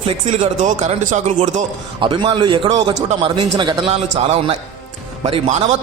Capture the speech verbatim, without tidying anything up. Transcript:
ఫ్లెక్సీలు కడుతూ, కరెంటు షాకులు కొడుతూ అభిమానులు ఎక్కడో ఒక చోట మరణించిన ఘటనలు చాలా ఉన్నాయి. మరి మానవ.